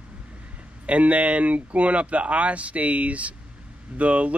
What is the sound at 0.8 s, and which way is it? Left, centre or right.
Speech, right.